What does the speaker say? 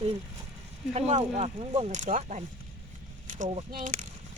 คันว่าออกมันบ่งกระเจาะกัน โตบักใหญ่